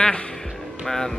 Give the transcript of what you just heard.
Nah, mantap.